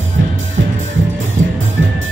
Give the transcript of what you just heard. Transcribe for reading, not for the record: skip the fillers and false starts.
(no speech)